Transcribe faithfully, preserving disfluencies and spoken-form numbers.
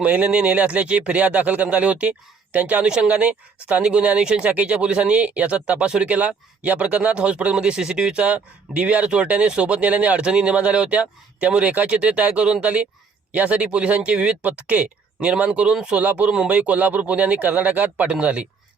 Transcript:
महिलेने नेले असल्याची फिर्याद दाखल करण्यात आली होती. त्यांच्या अनुषंगाने स्थानिक गुन्हे अन्वेषण शाखेच्या पोलिसांनी याचा तपास सुरू केला. या प्रकरणात हॉस्पिटलमध्ये C C T व्हीचा D V R चोरट्याने सोबत नेल्याने अडचणी निर्माण झाल्या होत्या. त्यामुळे रेखाचित्रे तयार करून आली. यासाठी पोलिसांचे विविध पथके निर्माण करून सोलापूर, मुंबई, कोल्हापूर, पुणे आणि कर्नाटकात पाठवण्यात आली.